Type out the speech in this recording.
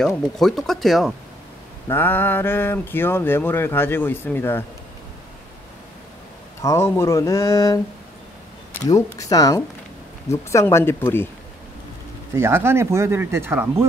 뭐 거의 똑같아요. 나름 귀여운 외모를 가지고 있습니다. 다음으로는 육상 반딧불이. 야간에 보여드릴 때 잘 안 보여.